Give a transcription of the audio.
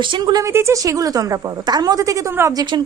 কোশ্চেনগুলো আমি দিয়েছি সেগুলো তোমরা পড়ো, তার মধ্যে থেকে তোমরা অবজেকশন।